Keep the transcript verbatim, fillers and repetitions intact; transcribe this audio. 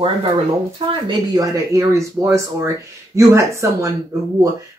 For a very long time. Maybe you had an Aries boss, or you had someone who